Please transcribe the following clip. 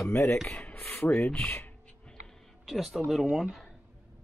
Dometic fridge, just a little one.